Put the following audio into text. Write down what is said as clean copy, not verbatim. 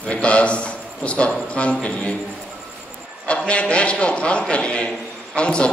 विकास, उसका उत्थान के लिए, अपने देश के उत्थान के लिए हम सब।